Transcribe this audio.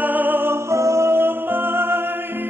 Hold my